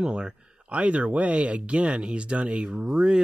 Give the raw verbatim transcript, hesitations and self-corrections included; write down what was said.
Either way, again, he's done a really